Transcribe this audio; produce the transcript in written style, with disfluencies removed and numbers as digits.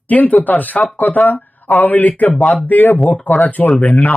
কিন্তু তার সাফ কথা, আওয়ামী লীগকে বাদ দিয়ে ভোট করা চলবে না।